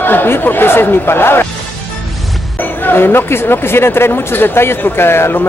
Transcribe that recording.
Cumplir porque esa es mi palabra. No quisiera entrar en muchos detalles porque a lo mejor.